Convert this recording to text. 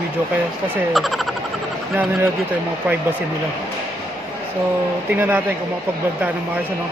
Video kaya kasi inaano nila dito yung mga privacy nila. So tingnan natin kung makapag-vlog tayo ng maayos, ano.